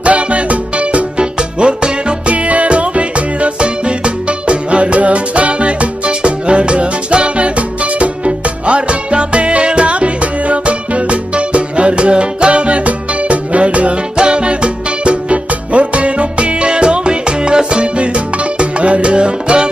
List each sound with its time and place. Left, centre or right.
0.0 s music: right
2.3 s music: right